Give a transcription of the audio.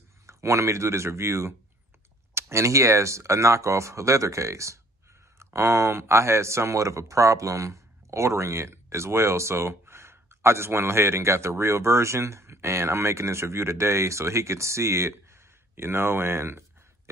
Wanted me to do this review, and he has a knockoff leather case. I had somewhat of a problem ordering it as well, so I just went ahead and got the real version, and I'm making this review today so he could see it, you know, and